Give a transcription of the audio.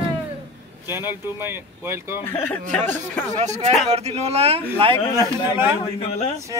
Channel 2 मा welcome. Subscribe गरिदिनु होला, लाइक गरिदिनु होला।